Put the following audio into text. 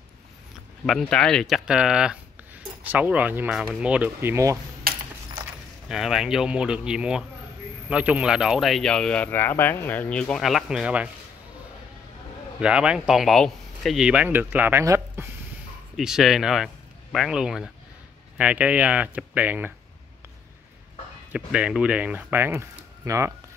Bánh trái thì chắc xấu rồi, nhưng mà mình mua được gì mua. Bạn vô mua được gì mua. Nói chung là đổ đây giờ rã bán nè, như con Alac này các bạn, rã bán toàn bộ, cái gì bán được là bán hết. IC nè các bạn, bán luôn rồi nè. Hai cái chụp đèn nè, chụp đèn đuôi đèn nè, bán nó.